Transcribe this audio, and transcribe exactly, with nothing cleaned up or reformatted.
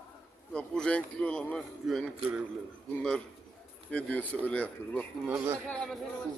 Bak bu renkli olanlar güvenlik görevlileri. Bunlar ne diyorsa öyle yapıyor. Bak bunlar da bu.